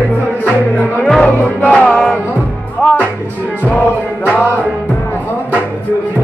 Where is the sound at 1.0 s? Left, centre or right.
Centre.